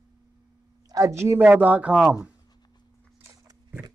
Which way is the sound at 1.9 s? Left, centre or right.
Centre.